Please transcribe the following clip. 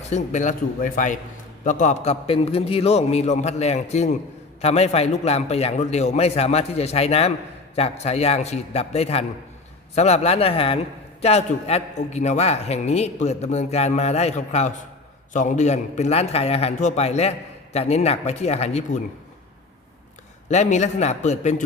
ซึ่งเป็นวัสดุไวไฟ ประกอบกับเป็นพื้นที่โล่งมีลมพัดแรงจึงทำให้ไฟลุกลามไปอย่างรวดเร็ว ไม่สามารถที่จะใช้น้ำจากสายยางฉีดดับได้ทัน สำหรับร้านอาหารเจ้าจุกแอดโอกินาวาแห่งนี้เปิดดำเนินการมาได้คร่าวๆ2 เดือน เป็นร้านขายอาหารทั่วไป และจะเน้นหนักไปที่อาหารญี่ปุ่น และมีลักษณะเปิดเป็นจุด